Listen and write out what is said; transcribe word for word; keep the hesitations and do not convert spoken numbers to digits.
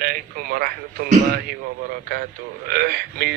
আলাইকুম ওয়া রাহমাতুল্লাহি ওয়া বারাকাতুহু।